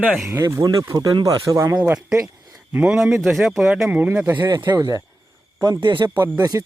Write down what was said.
हे बोंड फुटून बा असं आम्हाला वाटते, म्हणून आम्ही जशा पराठ्या मोडून तशा ठेवल्या, पण ते असे पद्धतशीर.